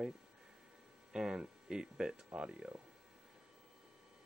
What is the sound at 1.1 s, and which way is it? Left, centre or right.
Speech, centre.